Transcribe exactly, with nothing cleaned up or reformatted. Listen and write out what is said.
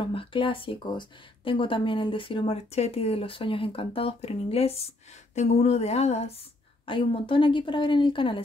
Más clásicos. Tengo también el de Ciro Marchetti de Los Sueños Encantados, pero en inglés. Tengo uno de hadas. Hay un montón aquí para ver en el canal.